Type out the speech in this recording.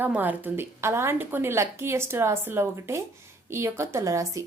మారుతుంది. అలాంటి కొన్ని లక్కీయెస్ట్ రాశుల్లో ఒకటే ఈ యొక్క తులరాశి.